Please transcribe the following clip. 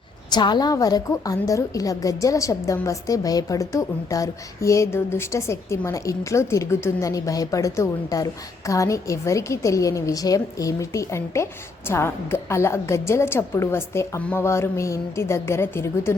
చాలా వరకు అందరూ ఇలా గజ్జల శబ్దం వస్తే భయపడుతూ ఉంటారు. ఏదో దుష్టశక్తి మన ఇంట్లో తిరుగుతుందని భయపడుతూ ఉంటారు. కానీ ఎవరికీ తెలియని విషయం ఏమిటి అంటే అలా గజ్జల చప్పుడు వస్తే అమ్మవారు మీ ఇంటి దగ్గర తిరుగుతున్నారు.